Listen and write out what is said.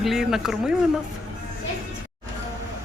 Накормили нас.